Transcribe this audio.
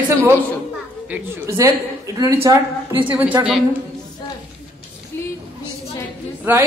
Some work. It should. Zaid, do any chart? Please take one chart from him. Please check this. Write.